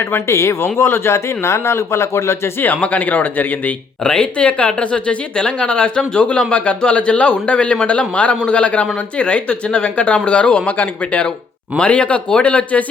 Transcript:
అటువంటి ఒంగోలు జాతి 4 పళ్ళ కోడలు వచ్చేసి అమ్మకానికి రావడం జరిగింది. రైతు యొక్క అడ్రస్ వచ్చేసి తెలంగాణ రాష్ట్రం జోగులాంబ గద్వాల జిల్లా ఉండవెల్లి మండలం మారమునుగల గ్రామం నుంచి రైతు చిన్న వెంకటరాముడు గారు అమ్మకానికి పెట్టారు. మరి యొక్క కోడలు వచ్చేసి